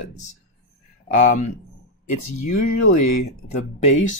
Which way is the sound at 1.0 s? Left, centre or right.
Left.